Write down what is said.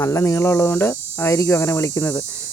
നല്ല നീളമുള്ളതുകൊണ്ട് ആയിരിക്കും അങ്ങനെ വിളിക്കുന്നത്.